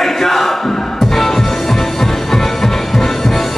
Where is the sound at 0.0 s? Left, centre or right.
Centre.